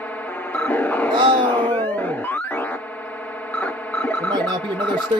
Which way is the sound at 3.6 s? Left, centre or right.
Left.